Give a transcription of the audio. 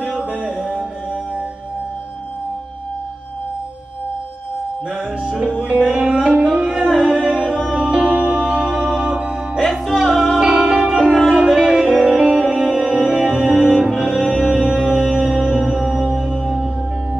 Bene. N'en per la carriera e sono.